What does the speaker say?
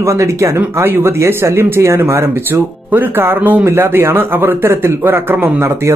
വന്നിടിക്കാനും ആ യുവതിയെ ശല്യം ചെയ്യാനും ആരംഭിച്ചു. ഒരു കാരണവുമില്ലാതെയാണ് അവർ ഇത്തരത്തിൽ ഒരക്രമം നടത്തിയത്.